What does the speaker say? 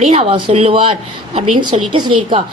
அப்படின்னு அவ சொல்லுவார் அப்படின்னு சொல்லிட்டு சொல்லியிருக்கா.